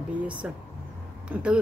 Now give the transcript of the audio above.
Cabeça. Então